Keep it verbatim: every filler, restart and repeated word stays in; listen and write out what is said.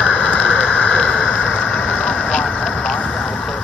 One.